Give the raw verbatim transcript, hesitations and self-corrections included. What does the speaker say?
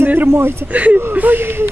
Тримайся.